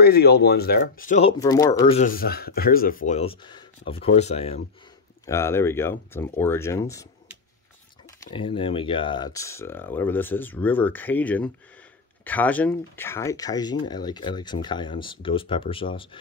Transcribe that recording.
Crazy old ones there. Still hoping for more Urza foils. Of course I am. There we go. Some Origins. And then we got whatever this is, River Cajun. Cajun. I like some Cayenne ghost pepper sauce.